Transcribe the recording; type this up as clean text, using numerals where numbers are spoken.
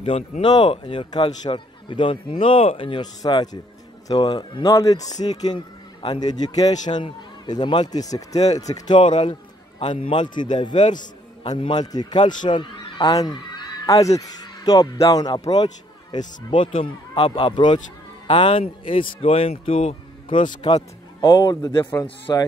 Don't know in your culture, you don't know in your society. So knowledge seeking and education is a multi-sectoral and multi-diverse and multicultural, and as its top-down approach, it's bottom-up approach, and it's going to cross-cut all the different societies.